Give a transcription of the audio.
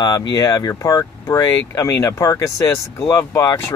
You have your park brake, I mean a park assist, glove box.